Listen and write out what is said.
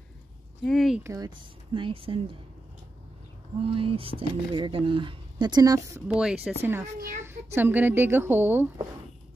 There you go. It's nice and moist, and we're gonna, that's enough, boys, that's enough. So I'm gonna dig a hole.